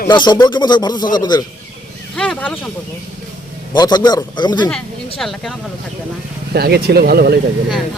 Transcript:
না, সম্পর্ক কেমন থাকবে ভারতের সাথে আপনাদের? হ্যাঁ, ভালো সম্পর্ক। ভালো থাকবে আর আগামী দিন? হ্যাঁ, ইনশাল্লাহ, কেন ভালো থাকবে না? আগে ছিল ভালো, ভালোই থাকবে। হ্যাঁ।